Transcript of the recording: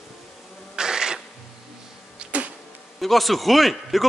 Negócio ruim.